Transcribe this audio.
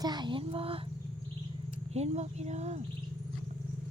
จ้า เห็นบ่ เห็นบ่พี่น้อง